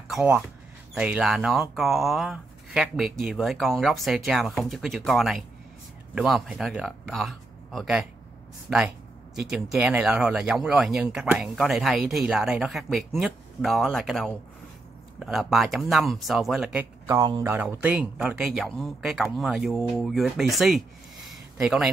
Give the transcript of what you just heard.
Core thì là nó có khác biệt gì với con ROG Cetra mà không có cái chữ Core này, đúng không? Thì nó đó, ok, đây chỉ chừng che này là rồi là giống rồi, nhưng các bạn có thể thấy thì là ở đây nó khác biệt nhất đó là cái đầu đó là 3.5 so với là cái con đời đầu tiên, đó là cái giọng cái cổng USB-C. Thì con này.